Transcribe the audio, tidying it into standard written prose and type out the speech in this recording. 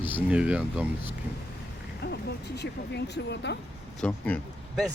Z Niewiadomskim. O, bo ci się powiększyło to? Co? Nie.